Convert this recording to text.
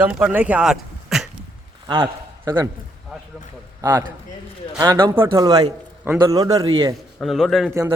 Dumper નાખ્યા 8 8 સગન 8. આ dumper ઠલવાય, અંદર લોડર રહીએ અને લોડરથી અંદર.